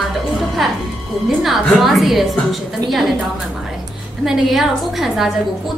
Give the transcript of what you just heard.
တဦးတစ်ဖက်ကိုနစ်နာသွားစေတယ်ဆိုလို့ရှိရင်သမီးကလည်းတောင်းပန်ပါတယ်။အမှန်တကယ်ကတော့ကိုယ်ခံစားချက်ကိုကို